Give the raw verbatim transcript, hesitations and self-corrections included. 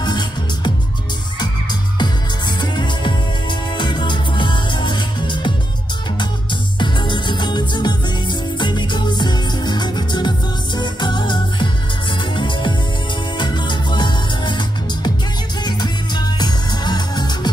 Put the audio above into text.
Stay my water. I want you fall into my veins, make me go insane. I got turn the faucet off. Stay my water. Can you please be my water?